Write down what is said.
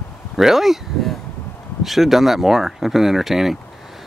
Really? Yeah. Should have done that more. That'd been entertaining.